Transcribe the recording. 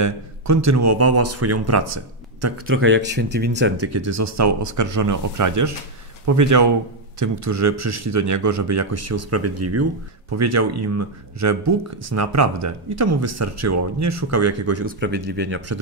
Kontynuowała swoją pracę. Tak trochę jak święty Wincenty, kiedy został oskarżony o kradzież, powiedział tym, którzy przyszli do niego, żeby jakoś się usprawiedliwił, powiedział im, że Bóg zna prawdę i to mu wystarczyło. Nie szukał jakiegoś usprawiedliwienia przed